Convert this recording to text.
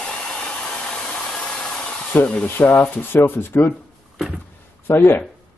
Certainly the shaft itself is good. So yeah.